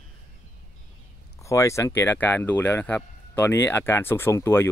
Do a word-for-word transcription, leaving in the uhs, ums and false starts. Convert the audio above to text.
คอยสังเกตอาการดูแล้วนะครับ ตอนนี้อาการทรงๆตัวอยู่